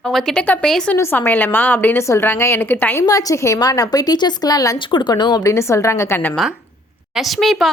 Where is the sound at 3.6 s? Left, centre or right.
Left.